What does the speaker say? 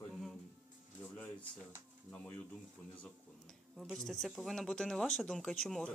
Являється, на мою думку, незаконним. Вибачте, це повинна бути не ваша думка. Чому?